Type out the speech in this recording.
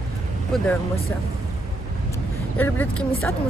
Подивимося. Я люблю такі місця, тому